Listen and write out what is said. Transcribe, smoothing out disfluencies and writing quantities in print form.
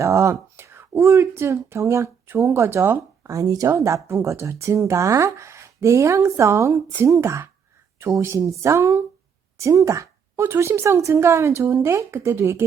우울증 경향 좋은 거죠? 아니죠? 나쁜 거죠. 증가. 내향성 증가. 조심성 증가. 조심성 증가하면 좋은데? 그때도 얘기했죠.